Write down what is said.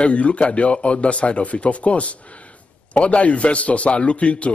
You look at the other side of it, of course, other investors are looking to